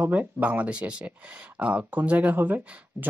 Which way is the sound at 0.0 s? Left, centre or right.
Right.